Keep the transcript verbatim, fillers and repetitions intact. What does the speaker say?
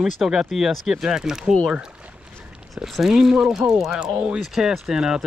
We still got the uh, skipjack in the cooler. It's that same little hole I always cast in out there.